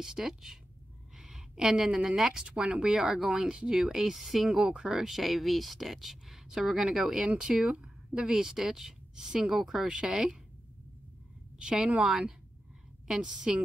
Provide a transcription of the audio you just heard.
V-stitch. And then in the next one, we are going to do a single crochet V-stitch. So we're going to go into the V-stitch, single crochet, chain one, and single.